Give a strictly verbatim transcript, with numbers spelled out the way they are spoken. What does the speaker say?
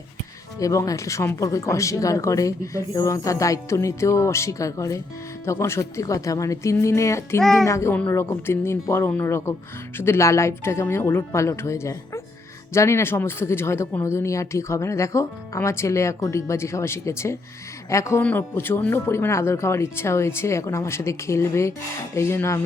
এবং একটা সম্পর্ককে অস্বীকার করে এবং তার দায়িত্ব নিতেও অস্বীকার করে, তখন সত্যি কথা মানে তিন দিনে তিন দিন আগে অন্যরকম, তিন দিন পর অন্যরকম, শুধু লাইফটা কেমন যেন ওলট পালট হয়ে যায়। জানি না সমস্ত কিছু হয়তো কোনো দিনই আর ঠিক হবে না। দেখো আমার ছেলে এখন ডিগবাজি খাওয়া শিখেছে, এখন ওর প্রচণ্ড পরিমাণে আদর খাওয়ার ইচ্ছা হয়েছে, এখন আমার সাথে খেলবে, এই জন্য আমি।